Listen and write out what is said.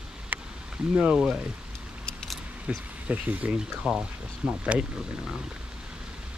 No way. This fish is being cautious. My bait moving around.